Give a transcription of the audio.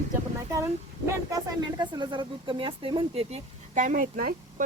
पण नाही, कारण मेंढकास आहे, मेंढकासाला जरा दूध कमी असते म्हणते ती, काय माहित नाही.